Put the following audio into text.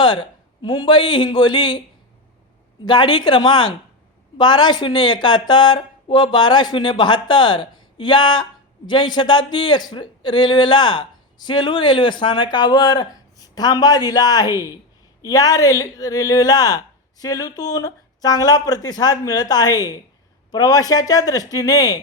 मुंबई हिंगोली गाडी क्रमांक 12071 व 12072 या जनशताब्दी रेल्वेला सेलू रेल्वे स्थानकावर थांबा दिला आहे. या रेल्वेला सेलूतून चांगला प्रतिसाद मिळत आहे. प्रवाशाच्या दृष्टीने.